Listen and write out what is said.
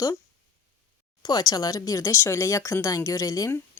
Poğaçaları bir de şöyle yakından görelim.